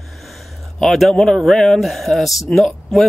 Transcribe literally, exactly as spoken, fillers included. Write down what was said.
I don't want it around. Uh, it's not where